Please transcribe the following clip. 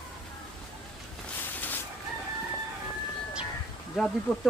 যা তুই পড়তে।